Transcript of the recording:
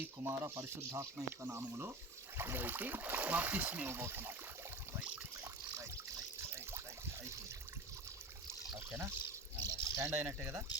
కుమార, పరిశుద్ధాత్మ యొక్క నామములో ఉదయకి బాప్తిస్మం ఇవ్వబోతున్నాం. Right right right right right అయిపోయింది. ఓకేనా? స్టాండ్ అయినట్టే కదా.